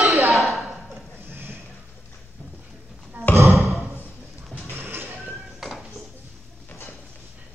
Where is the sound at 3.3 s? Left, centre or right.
Right.